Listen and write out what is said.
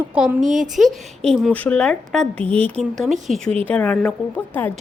কম নিয়েছি। এই মশলাটা দিয়েই কিন্তু আমি খিচুড়িটা রান্না করব। তার